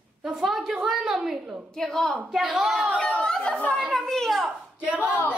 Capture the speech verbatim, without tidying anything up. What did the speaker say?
Θα φάω κι εγώ ένα μήλο. Κι εγώ. Κι εγώ. Κι εγώ θα φάω ένα μήλο. Κι εγώ.